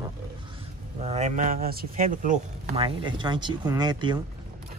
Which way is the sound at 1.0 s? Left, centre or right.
Right.